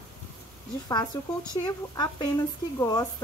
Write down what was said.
De fácil cultivo, apenas que gosta.